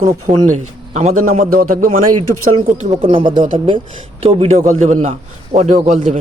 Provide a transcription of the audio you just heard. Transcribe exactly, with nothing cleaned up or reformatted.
কোনো ফোন নেই, আমাদের নাম্বার দেওয়া থাকবে, মানে ইউটিউব চ্যানেল কর্তৃপক্ষের নাম্বার দেওয়া থাকবে। কেউ ভিডিও কল দেবেন না, অডিও কল দেবেন।